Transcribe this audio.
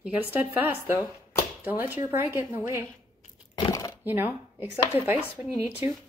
You got to steadfast, though. Don't let your pride get in the way. You know, accept advice when you need to.